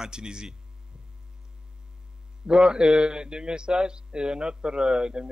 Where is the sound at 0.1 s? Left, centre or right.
Centre.